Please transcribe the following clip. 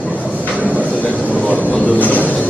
వాళ్ళ బంధువులు.